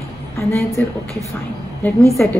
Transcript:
And then I said, okay, fine, let me set it.